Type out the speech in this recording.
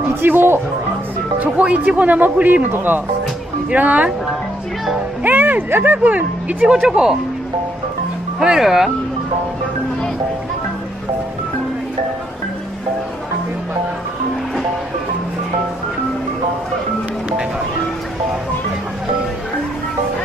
いちご、チョコいちご生クリームとかいらない？あたくん、いちごチョコ食べる？